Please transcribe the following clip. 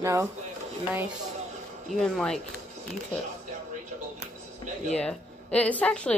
No, nice. Even like you could, yeah. It's actually